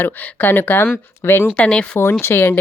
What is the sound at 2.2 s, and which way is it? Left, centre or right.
Speech, left.